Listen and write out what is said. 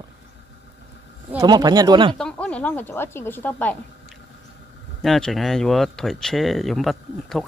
Thôi mà phải nhận luôn à. Nhà chẳng ai vừa thổi chế dùng bắt thuốc.